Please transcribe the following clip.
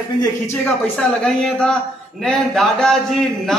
पिंजे खींचे का पैसा लगाइए था ने दादाजी।